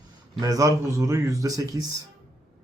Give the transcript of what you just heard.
Mezar huzuru %8.